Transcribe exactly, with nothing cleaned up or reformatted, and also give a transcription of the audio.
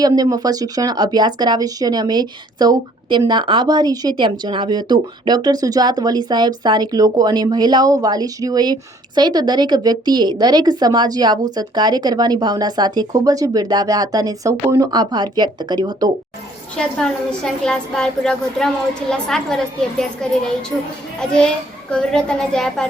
અમને મફત શિક્ષણ અભ્યાસ કરાવે છે અને અમે સૌ તેમના આભારી છે તેમ જણાવ્યું હતું. ડોક્ટર સુજાત વલી સાહેબ, સ્થાનિક લોકો અને મહિલાઓ, વાલીશ્રીઓએ સહિત દરેક વ્યક્તિએ, દરેક સમાજે આવું સત્કાર્ય કરવાની ભાવના સાથે ખૂબ જ બિરદાવ્યા હતા અને સૌ કોઈનો આભાર વ્યક્ત કર્યો હતો. સદભાવના મિશન ક્લાસ બારપુરા ગોધરામાં હું છેલ્લા સાત વર્ષથી અભ્યાસ કરી રહી છું. આજે ગૌરવરત અને જયા.